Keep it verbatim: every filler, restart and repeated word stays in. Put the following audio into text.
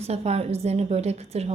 Bu sefer üzerine böyle kıtır